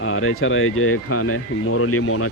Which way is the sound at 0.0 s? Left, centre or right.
Left.